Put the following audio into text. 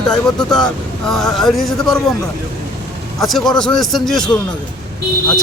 দায়বদ্ধতা এড়িয়ে যেতে পারবো আমরা? আজকে কটার সময় এসছেন জিজ্ঞেস করুন আগে।